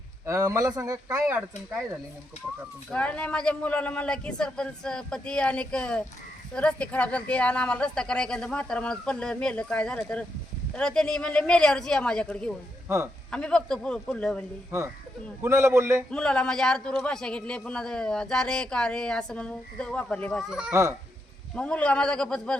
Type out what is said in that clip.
मला सांगा, काय अडचण काय झाली नेमकं प्रकार तुमचा? काय नाही, माझ्या मुलाला म्हणलं की सरपंच पती आणि रस्ते खराब झाले आणि आम्हाला रस्ता करायचा, एखादं म्हातारा माणूस पडलं मेलं काय झालं तर, तर त्यांनी म्हणले मेल्यावरच या माझ्याकडे घेऊन, आम्ही बघतो पुरलं म्हणले. कुणाला बोलले? मुलाला माझ्या आरतुर भाषा घेतली, पुन्हा जा रे का रे असं म्हणून वापरले भाषा. मग मुलगा माझा गपच.